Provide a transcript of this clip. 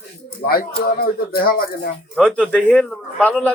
Like দেওয়া না, ওই তো দেখা লাগে না। হয়তো দেখে ভালো লাগে।